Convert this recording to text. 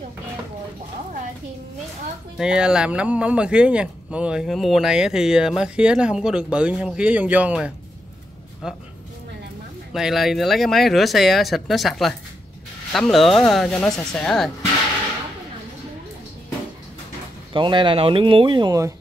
Này làm nấm mắm ba khía nha mọi người. Mùa này thì ba khía nó không có được bự nha, ba khía giòn giòn mà. Đó. Này là lấy cái máy rửa xe xịt nó sạch rồi, tắm lửa cho nó sạch sẽ rồi. Còn đây là nồi nước muối mọi người.